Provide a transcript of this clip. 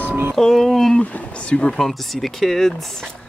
Home. Super pumped to see the kids.